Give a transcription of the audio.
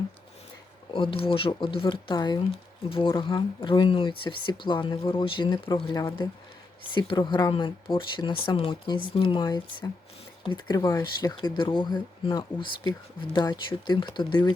Одвожу, одвертаю ворога, руйнуються всі плани ворожі, непрогляди, всі програми порчі на самотність знімаються. Відкриваю шляхи дороги на успіх, вдачу тим, хто дивиться.